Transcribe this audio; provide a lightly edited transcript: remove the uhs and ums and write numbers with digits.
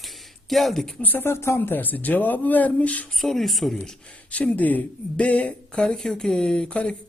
Geldik. Bu sefer tam tersi. Cevabı vermiş, soruyu soruyor. Şimdi B karekök kare.